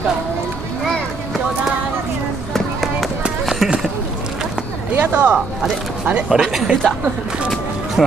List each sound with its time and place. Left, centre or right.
2.5 s run: centre
4.9 s speech: right
6.2 s speech: centre